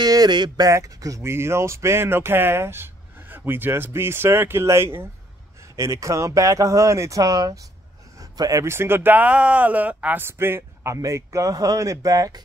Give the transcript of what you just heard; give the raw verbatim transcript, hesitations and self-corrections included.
It back, cause we don't spend no cash. We just be circulating, and it come back a hundred times. For every single dollar I spent, I make a hundred back.